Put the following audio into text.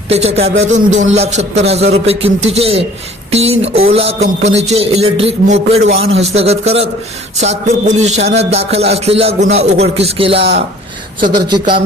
त्याच्या ताब्यातून 2,70,000 रुपये किमतीचे तीन ओला कंपनीचे इलेक्ट्रिक मोपेड वाहन हस्तगत करत सातपूर पोलीस ठाण्यात दाखल असलेला गुन्हा उघडकीस केला. सदरची काम.